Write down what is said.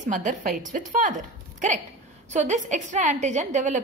Mother fights with father, correct? So this extra antigen develops.